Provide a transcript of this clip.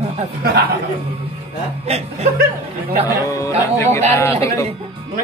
Baru nanti kita tutup.